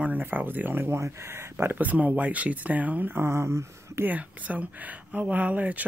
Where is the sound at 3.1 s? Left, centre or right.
Right.